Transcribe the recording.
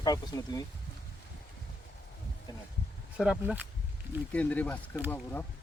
सकाळपासून तुम्ही. धन्यवाद. सर, आपलं? मी केंद्रीय भास्कर बाबूराव.